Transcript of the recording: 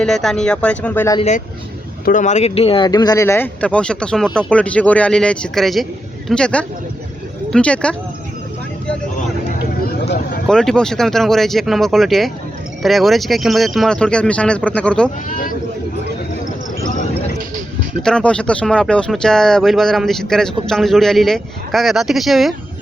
आहेत आणि व्यापाऱ्याचे पण बैल आलेले आहेत. थोडं मार्केट डिम झालेलं आहे. तर पाहू शकता, समोर टॉप क्वालिटीचे गोरे आलेले आहेत शेतकऱ्याचे. तुमचे आहेत का? तुमचे आहेत का? क्वालिटी पाहू शकता मित्रांनो गोऱ्याची, एक नंबर क्वालिटी आहे. तर या गोऱ्याची काय किंमत आहे, तुम्हाला थोडक्यात मी सांगण्याचा प्रयत्न करतो. मित्रांनो, पाहू शकता, समोर आपल्या वसमतच्या बैल बाजारामध्ये शेतकऱ्याची खूप चांगली जोडी आलेली आहे. काय काय दाती कशी आहे?